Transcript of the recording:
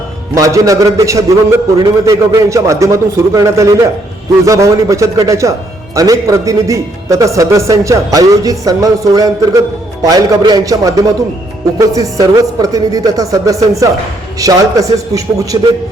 माजी नगराध्यक्ष दिवंगत पौर्णिमाताई कबरे यांच्या माध्यमातून सुरू करण्यात आलेल्या तुळजाभवानी बचत गटाच्या अनेक प्रतिनिधी तथा सदस्यांच्या आयोजित सन्मान सोहळ्याअंतर्गत पायल कबरे यांच्या माध्यमातून उपस्थित सर्वच प्रतिनिधी तथा सदस्यांचा शाल तसेच पुष्पगुच्छ देत.